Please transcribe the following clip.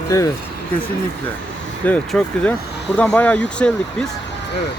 Evet. Kesinlikle. Evet, çok güzel. Buradan bayağı yükseldik biz. Evet.